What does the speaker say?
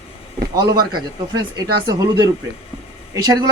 All over কাজের। তো friends, এটা আছে হলুদের উপরে। এই শাড়িগুলো।